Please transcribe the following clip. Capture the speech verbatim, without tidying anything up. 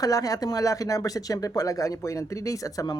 Kalaki ating mga lucky numbers at syempre po alagaan niyo po yun ng three days at sa mga